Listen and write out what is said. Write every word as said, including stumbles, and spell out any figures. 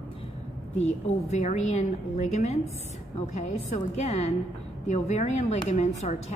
The ovarian ligaments, okay? So again, the ovarian ligaments are attached.